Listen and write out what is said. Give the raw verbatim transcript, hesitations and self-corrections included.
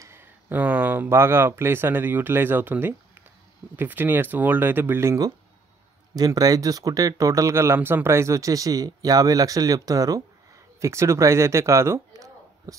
ఆ, బాగా ప్లేస్ అనేది యూటిలైజ్ అవుతుంది. Fifteen years old అయితే బిల్డింగు. దీని ప్రైస్ చూసుకుంటే టోటల్గా లంసమ్ ప్రైస్ వచ్చేసి యాభై లక్షలు చెప్తున్నారు. ఫిక్స్డ్ ప్రైస్ అయితే కాదు.